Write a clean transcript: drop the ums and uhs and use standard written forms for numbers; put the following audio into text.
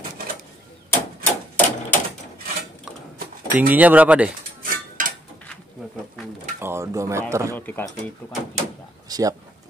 Tingginya berapa deh? 220. Oh, 2 meter. Kalau dikasih itu kan bisa. Siap.